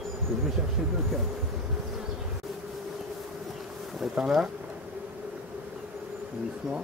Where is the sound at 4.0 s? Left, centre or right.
Centre.